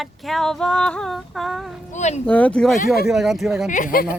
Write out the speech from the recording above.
ดแควบ่ อุ่น เออถือไว้ถือไว้ถือไว้ก่อนถือไว้ก่อนถือไว้